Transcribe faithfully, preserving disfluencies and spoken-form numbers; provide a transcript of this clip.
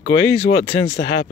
Squeeze, what tends to happen?